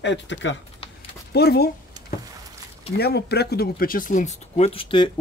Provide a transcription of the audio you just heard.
Ето така. Първо, няма пряко да го пече слънцето, което ще